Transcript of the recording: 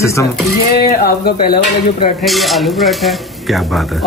System. ये आपका पहला वाला जो पराठा है ये आलू पराठा है। क्या बात है।